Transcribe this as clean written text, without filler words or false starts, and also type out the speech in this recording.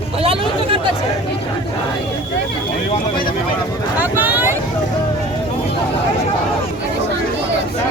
লালু তো কার কাছে? বাবাই।